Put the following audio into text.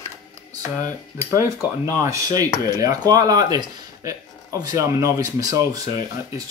So they've both got a nice shape really. I quite like this. Obviously I'm a novice myself, so it's